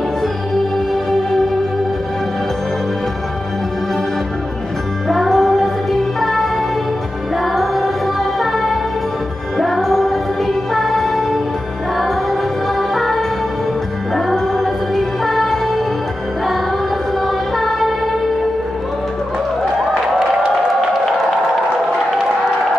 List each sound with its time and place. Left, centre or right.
5.0 s music: centre
17.6 s music: centre